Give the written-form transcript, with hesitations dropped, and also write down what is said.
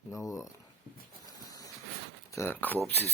Ну ладно. Так, хлопці.